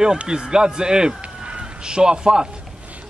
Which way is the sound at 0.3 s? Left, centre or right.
Centre.